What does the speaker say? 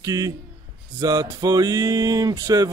Za twoim przewodnictwem.